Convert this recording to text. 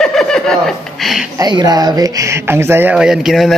Ay, grabe. Ang saya. O, yan, kinuha na.